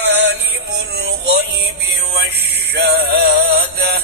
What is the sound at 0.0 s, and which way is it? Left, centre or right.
Music, right.